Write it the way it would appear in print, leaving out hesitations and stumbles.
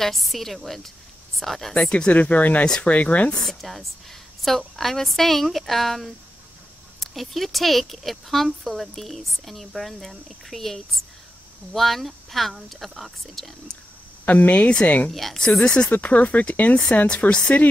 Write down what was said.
Are cedarwood sawdust. That gives it a very nice fragrance. It does. So I was saying, if you take a palmful of these and you burn them, it creates 1 pound of oxygen. Amazing. Yes. So this is the perfect incense for city